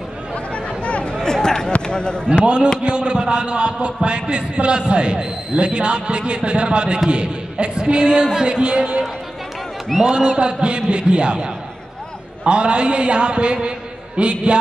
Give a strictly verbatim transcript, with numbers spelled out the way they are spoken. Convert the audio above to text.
मोनू की उम्र बता दूं आपको पैंतीस प्लस है, लेकिन आप देखिए तजर्बा देखिए, एक्सपीरियंस देखिए, मोनू का गेम देखिए आप। और आइए यहाँ पे।